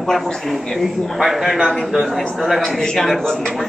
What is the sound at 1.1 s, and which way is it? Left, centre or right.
A man's voice, centre.